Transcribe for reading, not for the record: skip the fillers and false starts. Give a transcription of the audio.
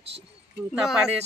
তারপরে।